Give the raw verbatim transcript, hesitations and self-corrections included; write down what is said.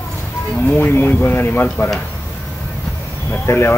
Muy, muy buen animal para meterle a